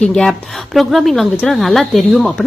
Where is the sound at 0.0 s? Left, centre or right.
Centre.